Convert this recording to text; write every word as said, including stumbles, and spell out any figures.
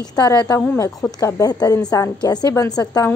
सीखता रहता हूँ। मैं खुद का बेहतर इंसान कैसे बन सकता हूँ।